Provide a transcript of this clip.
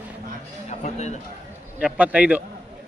75.